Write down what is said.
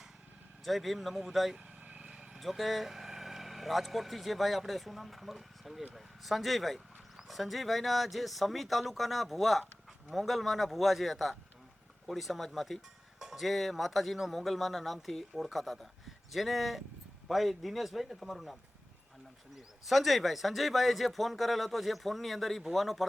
જય ભીમ, નમો બુધાય. જોકે રાજકોટથી જે ભાઈ, આપણે શું નામ તમારું? સંજયભાઈ. સંજયભાઈ. સંજયભાઈના જે સમી તાલુકાના ભુવા, મોગલમાના ભુવા જે હતા કોળી સમાજમાંથી, જે માતાજીનો મોગલમાના નામથી ઓળખાતા હતા, જેને ભાઈ દિનેશભાઈ ને તમારું નામ? સંજયભાઈ. સંજયભાઈએ જે ફોન કરેલ હતો, જે ફોનની અંદર એ ભુવાનો.